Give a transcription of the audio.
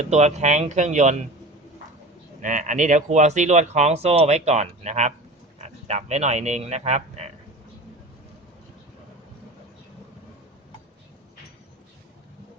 ตัวแข้งเครื่องยนต์ นะอันนี้เดี๋ยวครูเอาซี่ลวดคล้องโซ่ไว้ก่อนนะครับ จับไว้หน่อยนึงนะครับ